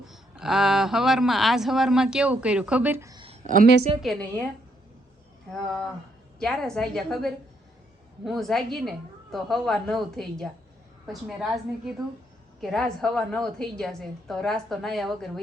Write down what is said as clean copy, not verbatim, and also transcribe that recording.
આ હવારમાં, આજ હવારમાં કેવું કર્યું ખબર? અમે છે કે નહીં એ ક્યારે જાગ્યા ખબર? હું જાગીને તો 9:15 થઈ ગયા. પછી મેં રાજને કીધું કે રાજ, 9:15 થઈ ગયા છે, તો રાજ તો નાયા વગર.